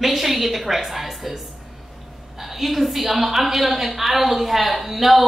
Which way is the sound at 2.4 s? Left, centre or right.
Centre.